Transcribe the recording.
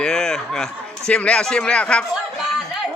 เด้อ ชิมแล้ว ชิมแล้วครับ